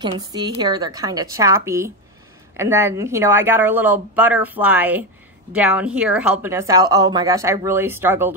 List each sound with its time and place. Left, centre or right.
0.0 s a woman's voice: centre